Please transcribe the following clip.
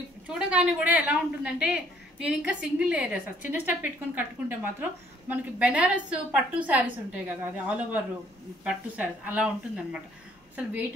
చూడగానే కూడా ఎలా ఉంటుందంటే, నేను ఇంకా సింగిల్ లేయర్ sir, చిన్న స్టెప్ పెట్టుకుని కట్టుకుంటే మాత్రం మనకి బెనారస్ పట్టు శారీస్ ఉంటాయి కదా, అది ఆల్ ఓవర్ పట్టు శారీస్ అలా ఉంటుందన్నమాట. అసలు వెయిట్.